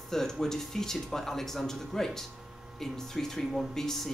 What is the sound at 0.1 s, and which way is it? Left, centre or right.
Speech, centre.